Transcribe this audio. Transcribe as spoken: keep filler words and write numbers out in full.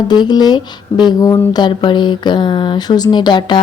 দেখলে বেগুন, তারপরে সজনে ডাঁটা।